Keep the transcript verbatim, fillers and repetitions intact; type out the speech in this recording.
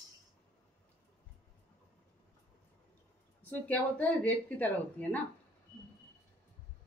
इसको क्या बोलते हैं, रेत की तरह होती है ना।